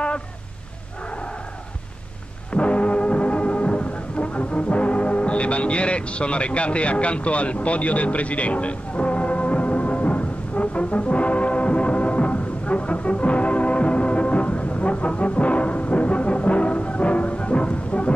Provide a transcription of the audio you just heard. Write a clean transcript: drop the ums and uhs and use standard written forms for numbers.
Le bandiere sono recate accanto al podio del Presidente.